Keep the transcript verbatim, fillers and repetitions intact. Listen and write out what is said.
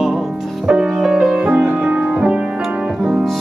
(no speech)